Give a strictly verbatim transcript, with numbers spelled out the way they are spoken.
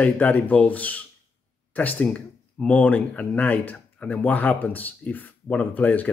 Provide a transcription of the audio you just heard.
That involves testing morning and night, and then what happens if one of the players gets